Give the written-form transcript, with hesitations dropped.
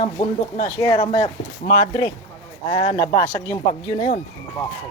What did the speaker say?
Bundok na Sierra Madre. Ah, nabasag yung bagyo na yun. Nabasag.